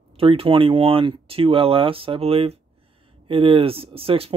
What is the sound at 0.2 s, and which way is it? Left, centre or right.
Speech, centre.